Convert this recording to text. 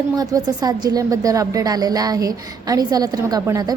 महत्त्वाचं 7 जिल्ह्यांबद्दल अपडेट आलेला आहे. आणि चला तर मग आपण आता.